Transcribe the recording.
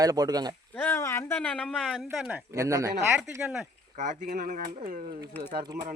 போட்டுக்கோங்க. அந்த அண்ணன், நம்ம இந்த அண்ணன். எந்த அண்ணன்? கார்த்திக் அண்ணன். கார்த்திகன் சரத்குமார்.